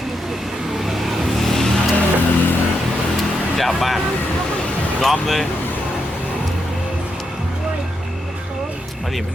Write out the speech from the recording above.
แซ่บมาก ยอมเลย อันนี้มัน